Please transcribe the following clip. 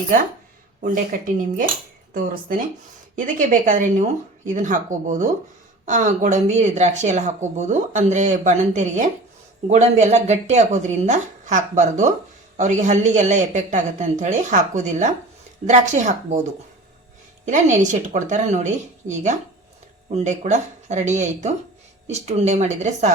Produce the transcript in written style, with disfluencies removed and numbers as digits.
ಈಗ ಉಂಡೆ ಕಟ್ಟಿ ನಿಮಗೆ ತೋರಿಸ್ತೇನೆ. ಇದಕ್ಕೆ ಬೇಕಾದರೆ ನೀವು ಇದನ್ನು ಹಾಕ್ಕೋಬೋದು, ಗೋಡಂಬಿ ದ್ರಾಕ್ಷಿ ಎಲ್ಲ ಹಾಕ್ಕೋಬೋದು. ಅಂದರೆ ಬಾಣಂತಿಯರಿಗೆ ಗೋಡಂಬಿ ಎಲ್ಲ ಗಟ್ಟಿ ಹಾಕೋದ್ರಿಂದ ಹಾಕಬಾರ್ದು, ಅವರಿಗೆ ಹಲ್ಲಿಗೆಲ್ಲ ಎಫೆಕ್ಟ್ ಆಗುತ್ತೆ ಅಂಥೇಳಿ ಹಾಕೋದಿಲ್ಲ. ದ್ರಾಕ್ಷಿ ಹಾಕ್ಬೋದು, ಇಲ್ಲ ನೆನೆಸಿಟ್ಟು ಕೊಡ್ತಾರೆ ನೋಡಿ. ಈಗ ಉಂಡೆ ಕೂಡ ರೆಡಿ ಆಯಿತು. ಇಷ್ಟು ಉಂಡೆ ಮಾಡಿದರೆ ಸಾಕು.